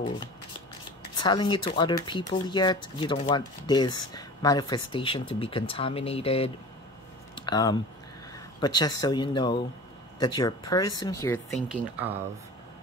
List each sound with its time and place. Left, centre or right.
1.1 s speech: centre
7.3 s a sound: centre
8.5 s speech: centre
11.5 s speech: centre